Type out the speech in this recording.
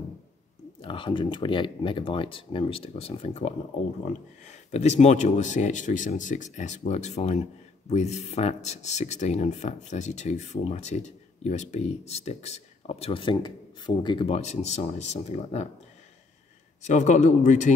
128 megabyte memory stick or something, quite an old one. But this module, the CH376S, works fine with FAT16 and FAT32 formatted USB sticks, up to, I think, 4 gigabytes in size, something like that. So I've got a little routine.